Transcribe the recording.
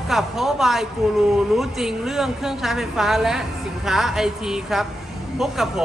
กับ Power by Guru รู้จริงเรื่องเครื่องใช้ไฟฟ้าและสินค้าไอทีครับ พบกับผม